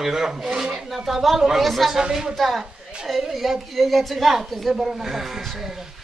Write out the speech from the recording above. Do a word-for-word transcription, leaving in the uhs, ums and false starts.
Γιατί δεν έχουμε χρόνο. Ε, να τα βάλω μέσα, Βάλτε μέσα. Να μην μου τα... Ε, για, για, για τις γάτες, δεν μπορώ να τα αφήσω εδώ.